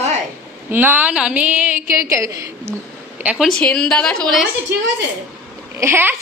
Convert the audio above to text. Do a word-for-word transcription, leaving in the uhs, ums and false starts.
না না, মেয়েকে কে- এখন সেন দাদা চলে এসেছে। ঠিক আছে। হ্যাঁ।